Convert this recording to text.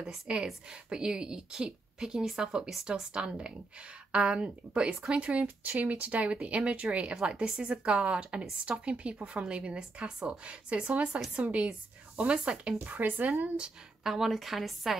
This is, but you keep picking yourself up, you're still standing. But it's coming through to me today with the imagery of like, this is a guard and it's stopping people from leaving this castle. So it's almost like somebody's almost like imprisoned, I want to kind of say.